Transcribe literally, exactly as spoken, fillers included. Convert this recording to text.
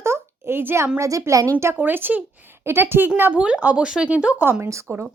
তো এই যে আমরা যে প্ল্যানিংটা করেছি, এটা ঠিক না ভুল অবশ্যই কিন্তু কমেন্টস করো।